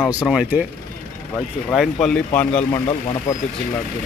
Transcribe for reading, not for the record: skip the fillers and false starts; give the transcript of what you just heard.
అవసరం అయితే రైతు రాయన్పల్లి, పాన్గల్ మండల్, వనపర్తి జిల్లాకు.